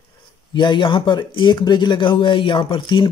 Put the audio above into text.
या यहाँ पर एक ब्रिज लगा हुआ है, यहाँ पर तीन।